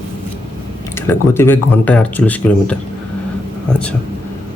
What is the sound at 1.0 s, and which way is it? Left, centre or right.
A man's voice, centre.